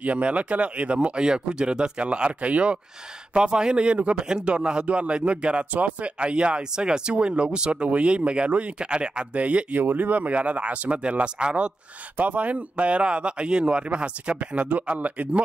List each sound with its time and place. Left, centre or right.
0.0 s speech: right
9.8 s speech: right
12.2 s speech: right